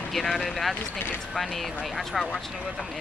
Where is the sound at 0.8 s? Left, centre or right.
Left.